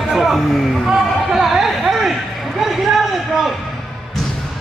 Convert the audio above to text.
Hey, Eric, you gotta get out of there, bro.